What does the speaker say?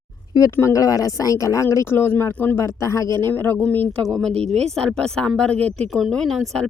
ಇವತ್ತು ಮಂಗಳವಾರ ಸಾಯಂಕಾಲ ಅಂಗಡಿ ಕ್ಲೋಸ್ ಮಾಡ್ಕೊಂಡು ಬರ್ತಾ ಹಾಗೇನೆ ರಘು ಮೀನು ತೊಗೊಂಬಂದಿದ್ವಿ. ಸ್ವಲ್ಪ ಸಾಂಬಾರಿಗೆ ಎತ್ತಿಕೊಂಡು ಇನ್ನೊಂದು ಸ್ವಲ್ಪ.